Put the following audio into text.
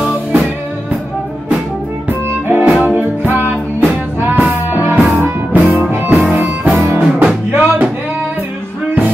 And the cotton is high. Your dad is rich.